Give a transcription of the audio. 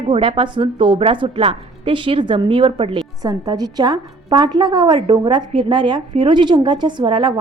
घोड्यापासून तोबरा सुटला. ते शिर जमिनीवर पडले. संताजीच्या पाठलागावर डोंगरात फिरणाऱ्या फिरोजी जंगाच्या स्वराला.